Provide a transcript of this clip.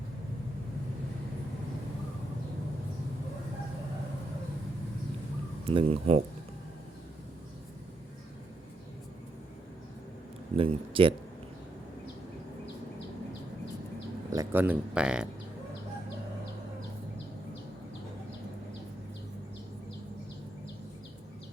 16 17 และก็ 18